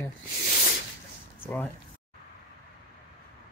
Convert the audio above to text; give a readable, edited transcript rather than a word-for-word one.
It's alright.